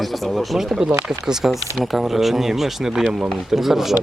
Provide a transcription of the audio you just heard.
Можете, будь ласка, сказати на камеру? Ні, ми ж не даємо вам інтерв'ю. Ну, хорошо.